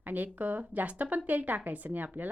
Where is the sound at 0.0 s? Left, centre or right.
Right.